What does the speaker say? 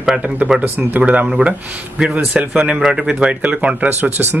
Pattern తో పాటు వస్తుంది కూడా. దామన్ కూడా beautiful self loan embroidery with white colour contrast వచ్చేస్తుంది.